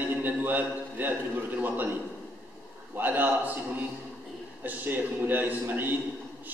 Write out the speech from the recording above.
الندوات ذات البعد الوطني، وعلى رأسهم الشيخ مولاي إسماعيل.